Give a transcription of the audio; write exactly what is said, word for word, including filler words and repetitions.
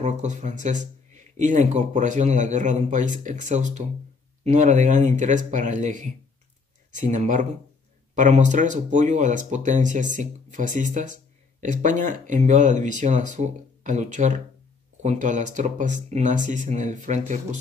Marruecos francés y la incorporación a la guerra de un país exhausto no era de gran interés para el Eje. Sin embargo, para mostrar su apoyo a las potencias fascistas, España envió a la División Azul a luchar junto a las tropas nazis en el frente ruso.